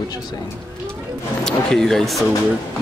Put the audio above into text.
What you're saying. Okay, you guys, so we're